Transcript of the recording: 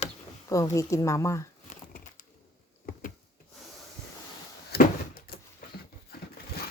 เพิ่มพีกินมาม่า